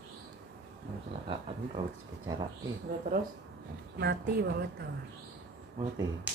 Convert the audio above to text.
Kecelakaan ora dibicarake. Lah terus? Mati banget to. Mati.